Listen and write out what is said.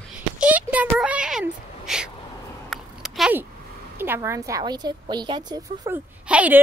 It never ends. Hey, it never ends that way too. What you guys do for food? Hey, dude.